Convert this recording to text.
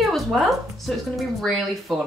As well, so it's going to be really fun.